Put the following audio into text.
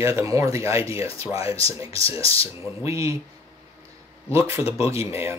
The more the idea thrives and exists. And when we look for the boogeyman,